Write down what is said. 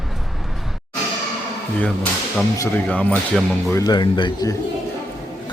கம்ஸ்ரீ காமாட்சி அம்மன் கோயிலில் இன்றைக்கு.